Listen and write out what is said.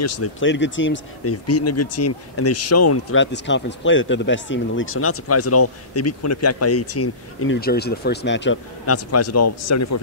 So they've played good teams, they've beaten a good team, and they've shown throughout this conference play that they're the best team in the league. So not surprised at all. They beat Quinnipiac by 18 in New Jersey, the first matchup. Not surprised at all. 74.